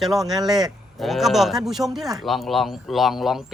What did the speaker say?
จะลองงานแรก อ๋อ ก็บอกท่านผู้ชมที่ล่ะ ลอง